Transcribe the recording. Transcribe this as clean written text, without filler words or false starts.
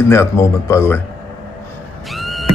At the moment, by the way.